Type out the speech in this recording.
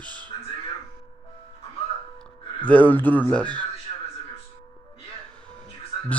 Benzemiyorum. Ama Ve öldürürler. Kardeşine benzemiyorsun. Niye? Çünkü sen